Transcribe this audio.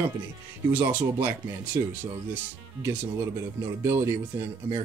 Company. He was also a black man too, so this gives him a little bit of notability within American.